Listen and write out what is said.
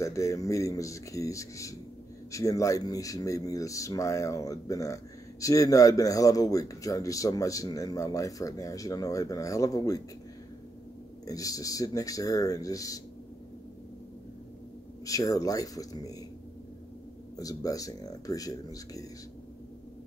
That day of meeting Mrs. Keys, she enlightened me. She made me smile. She didn't know it'd been a hell of a week. I'm trying to do so much in my life right now. She don't know it had been a hell of a week. And just to sit next to her and just share her life with me was a blessing. I appreciate it, Mrs. Keys.